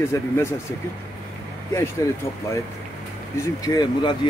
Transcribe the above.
Herkese bir mesaj çekip gençleri toplayıp bizim köye Muradiye.